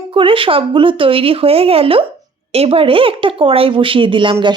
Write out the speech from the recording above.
করে সবগুলো তৈরি হয়ে গেল। এবারে একটা কড়াই বসিয়ে দিলাম গ্যাস।